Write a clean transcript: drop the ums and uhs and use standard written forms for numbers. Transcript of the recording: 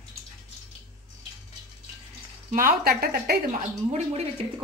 மாவு தட்ட தட்ட இது மூடி மூடி வச்சு.